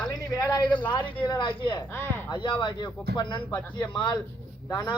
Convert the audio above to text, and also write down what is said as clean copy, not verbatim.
Palani Velayutham lorry dealer ஆகிய ஐயாவாகிய குப்பண்ணன், பச்சியம்மாள், தன.